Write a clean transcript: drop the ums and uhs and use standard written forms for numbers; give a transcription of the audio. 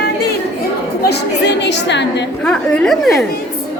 Değil, kumaşın üzerine işlendi. Ha öyle mi?